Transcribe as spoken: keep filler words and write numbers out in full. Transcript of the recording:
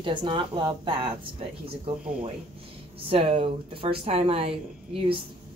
He does not love baths, but he's a good boy. So the first time I used